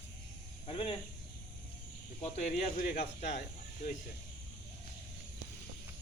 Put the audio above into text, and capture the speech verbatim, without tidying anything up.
পারবে না? কত এরিয়া জুড়ে গাছটা রয়েছে।